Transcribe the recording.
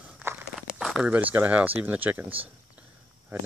Everybody's got a house, even the chickens.